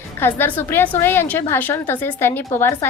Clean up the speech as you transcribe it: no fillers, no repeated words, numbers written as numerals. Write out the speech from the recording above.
खासदार सुप्रिया सुळे यांचे भाषण तसेच त्यांनी पवार.